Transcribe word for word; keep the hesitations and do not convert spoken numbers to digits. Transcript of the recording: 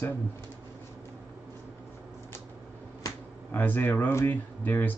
Seven. Isaiah Roby, Darius.